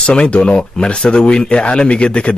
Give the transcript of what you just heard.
Samayn doono marsada weyn ee caalamiga dekeda.